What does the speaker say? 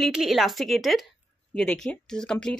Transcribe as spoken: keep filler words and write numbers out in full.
Completely elasticated, ये देखिए, this is complete.